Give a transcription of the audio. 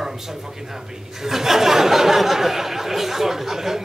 I'm so fucking happy. He couldn't cope.